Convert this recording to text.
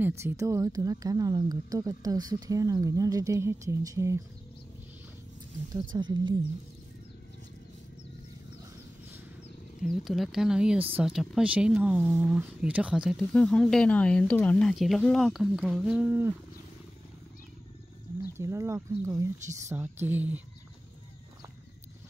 Chỉ tôi từ lá cá nào là người tôi cái tàu sư thế nào người nhau đi đây hết chuyện xe người tôi cho đi liền. Từ lá cá nào giờ sợ cho bao giờ nó vì cho khỏi thấy tôi cứ không đây nó tôi là na chỉ lo lo con rồi, na chỉ lo lo con rồi chỉ sợ chị.